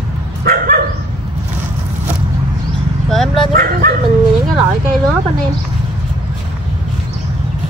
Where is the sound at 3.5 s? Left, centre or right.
Right.